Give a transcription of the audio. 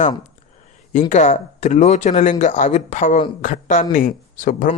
ఇంకా త్రిలోచనలింగ ఆవిర్భావ ఘట్టాన్ని.